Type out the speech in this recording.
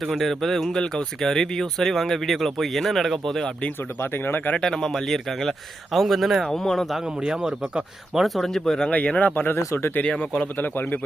கொண்டு இருப்பது உங்கள் கௌசிகா ரிவ்யூ. சரி வாங்க வீடியோக்குள்ளே போய் என்ன நடக்க போகுது அப்படின்னு சொல்லிட்டு பார்த்தீங்கன்னா, கரெக்டாக நம்ம மல்லி இருக்காங்கல்ல, அவங்க வந்து அவமானம் தாங்க முடியாமல் ஒரு பக்கம் மனசு உடஞ்சி போயிடுறாங்க. என்னடா பண்ணுறதுன்னு சொல்லிட்டு தெரியாமல் குழப்பத்தில் குழம்பி.